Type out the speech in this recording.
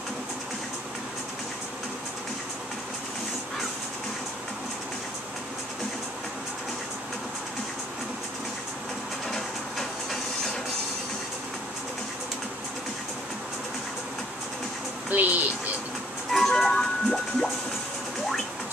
Bleed.